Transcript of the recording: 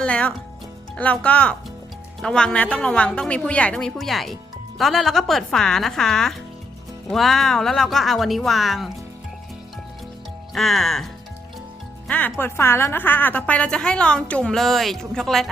แล้ว เราก็ ระวังนะต้องระวังต้องมีผู้ใหญ่ต้องมีผู้ใหญ่ตอนแรกเราก็เปิดฝานะคะ ว้าว แล้วเราก็เอาวันนี้วาง เปิดฝาแล้วนะคะต่อไปเราจะให้ลองจุ่มเลย จุ่มช็อกโกแลต